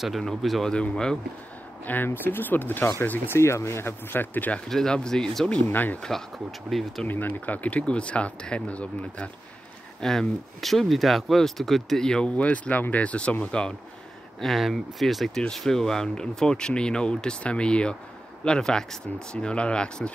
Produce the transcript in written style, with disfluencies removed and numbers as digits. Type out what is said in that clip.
I don't know, hope you're all doing well. So just wanted to talk, as you can see, I mean, I have reflective jacket. It's only 9 o'clock, which I believe it's only 9 o'clock. You'd think it was 10:30 or something like that. Extremely dark. Where's the good, you know, where's the long days of summer gone? Feels like they just flew around. Unfortunately, you know, this time of year, a lot of accidents, you know, a lot of accidents.